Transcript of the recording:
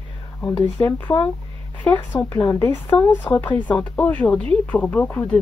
En deuxième point, faire son plein d'essence représente aujourd'hui pour beaucoup de